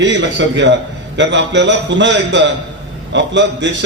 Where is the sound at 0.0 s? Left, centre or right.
Right.